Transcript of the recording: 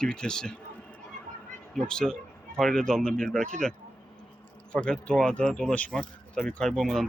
Aktivitesi. Yoksa parayla da alınabilir belki de. Fakat doğada dolaşmak, tabii kaybolmadan.